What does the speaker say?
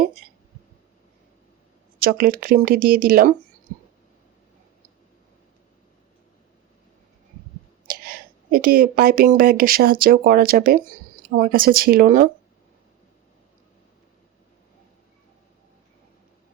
Chocolate ক্রিমটি দিয়ে দিলাম। এটি পাইপিং ব্যাগের সাহায্যেও করা যাবে, আমার কাছে ছিল না।